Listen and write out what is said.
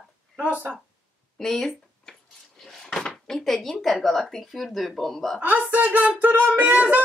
Rosszabb. Nézd! Itt egy intergalaktik fürdőbomba. Azt nem tudom, mi ez.